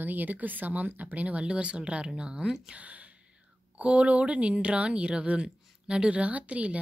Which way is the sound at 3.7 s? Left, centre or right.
Right.